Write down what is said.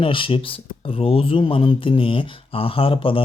రోజు మనం తినే ఆహార పదార్థాలు.